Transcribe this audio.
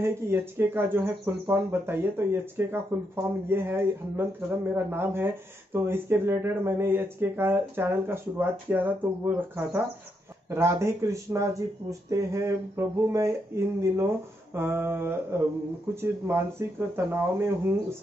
है कि HK का जो है फुल फॉर्म बताइए। तो HK का फुल फॉर्म ये है, हनुमंत कदम मेरा नाम है। तो इसके रिलेटेड मैंने HK का चैनल का शुरुआत किया था तो वो रखा था। राधे कृष्णा जी पूछते हैं, प्रभु मैं इन दिनों कुछ मानसिक तनाव में हूँ,